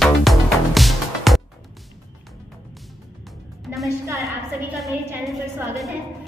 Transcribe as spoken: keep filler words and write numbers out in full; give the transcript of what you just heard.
नमस्कार, आप सभी का मेरे चैनल पर स्वागत है।